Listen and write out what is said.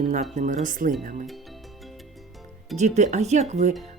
Кімнатними рослинами. Діти, а як ви